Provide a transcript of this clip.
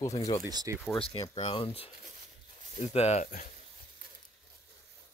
Cool things about these state forest campgrounds is that